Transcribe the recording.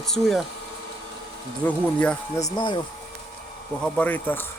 Працює. Двигун я не знаю. По габаритах.